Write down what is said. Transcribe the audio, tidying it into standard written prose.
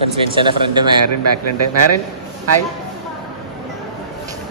വിൻഷന്റെ front മേറിൻ ബാക്കിലുണ്ട്. മേറിൻ hi.